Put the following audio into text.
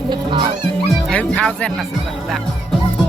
Phao zen na se la.